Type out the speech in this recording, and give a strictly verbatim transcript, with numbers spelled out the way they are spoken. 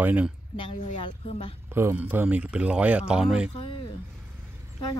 ร้อยหนึ่ง แดงอยุธยาเพิ่มปะ เพิ่มเพิ่มอีกเป็นร้อยอ่ะตอนไว้ อ๋อโอเคได้.